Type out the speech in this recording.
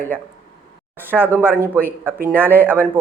വർഷ അതും പറഞ്ഞു പോയി. പിന്നാലെ അവൻ.